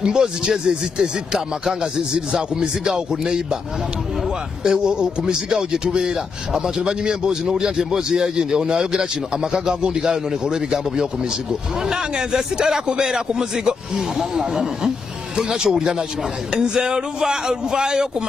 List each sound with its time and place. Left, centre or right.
0.0 s speech: centre
4.6 s speech: right